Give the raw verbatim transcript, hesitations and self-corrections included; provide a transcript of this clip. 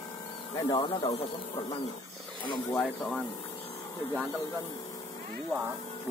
Nek ndak ono ndak usah semprot, Man. Ono buah tok, Man. Sing diantel kan buah.